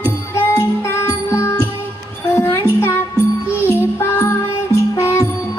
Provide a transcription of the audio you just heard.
เดินตามรอยเหมือนกับที่ปอยแบ่ง